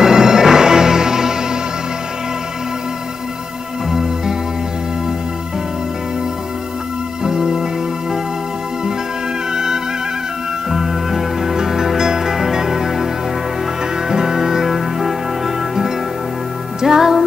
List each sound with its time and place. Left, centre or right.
0.0 s music: centre
7.2 s music: centre
9.5 s music: centre
10.7 s music: centre